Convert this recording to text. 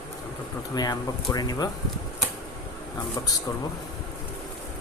আমরা প্রথমে আনবক্স করে নিব, আনবক্স করব।